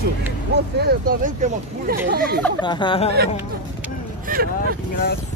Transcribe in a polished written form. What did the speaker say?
Você tá vendo que tem uma curva ali? Ai, que engraçado.